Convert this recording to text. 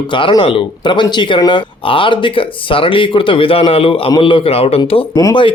కారణాలు: ప్రపంచీకరణ, ఆర్థిక సరళీకృత విధానాలు అమల్లోకి రావడంతో ముంబై.